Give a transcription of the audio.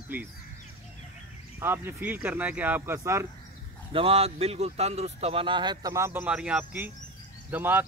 Please. आपने feel करना है कि आपका सर, दिमाग बिल्कुल तंदुरुस्त तवाना है। तमाम बीमारियां आपकी दिमाग।